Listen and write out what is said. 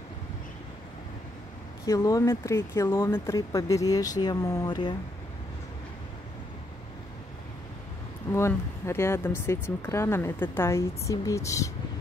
Километры и километры побережья моря. Вон рядом с этим краном это Таити Бич.